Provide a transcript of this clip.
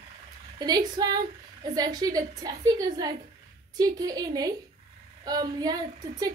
The next one is actually the, I think it's like TKNA. Yeah, the